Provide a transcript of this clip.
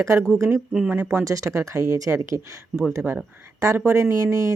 টাকার ঘুগনি মানে 50 টাকার খাইয়েছে আর কি বলতে পারো। তারপরে নিয়ে।